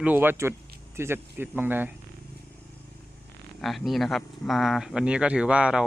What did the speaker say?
รู้ว่าจุดที่จะติดบางใด อ่ะนี่นะครับ มาวันนี้ก็ถือว่าเรา